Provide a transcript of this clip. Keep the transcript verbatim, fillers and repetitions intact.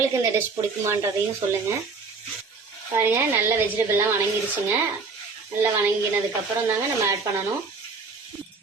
உங்களுக்கு இந்த டிஷ் பிடிக்குமான்றதையும் சொல்லுங்கள். பாருங்கள், நல்ல வெஜிடபிள்லாம் வணங்கிடுச்சுங்க. நல்லா வணங்கினதுக்கப்புறம் தாங்க நம்ம ஆட் பண்ணணும்.